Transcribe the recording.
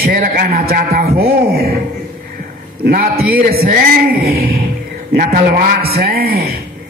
शेर कहना चाहता हूँ, ना तीर से ना तलवार से।